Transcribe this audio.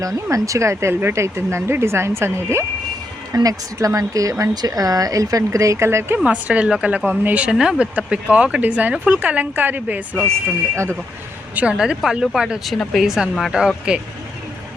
మంచిగా అయితే ఎలివేట్ అవుతుందండి డిజైన్స్ అనేది. అండ్ నెక్స్ట్ ఇట్లా మనకి మంచి ఎలిఫెంట్ గ్రే కలర్కి mustard yellow colour combination with peacock design, full Kalamkari బేస్లో వస్తుంది. అదిగో చూడండి, అది పళ్ళు పాటు వచ్చిన పీస్ అనమాట. ఓకే.